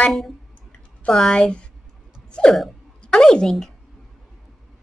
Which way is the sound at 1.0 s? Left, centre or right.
Centre.